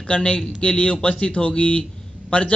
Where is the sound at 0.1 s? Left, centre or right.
Left.